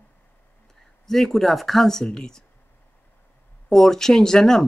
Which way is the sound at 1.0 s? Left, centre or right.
Centre.